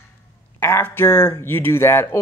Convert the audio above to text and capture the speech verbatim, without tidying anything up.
After you do that,